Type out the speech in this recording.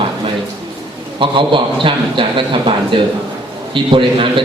าลใหม่ เพราะเขาบอบช้ำจากรัฐบาลเดิม ที่บริหารประ